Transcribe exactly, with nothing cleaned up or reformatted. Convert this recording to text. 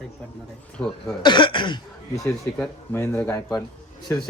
पडणार आहे. हो हो मी शिरशीकर महेंद्र गायकवाड. शिरशी.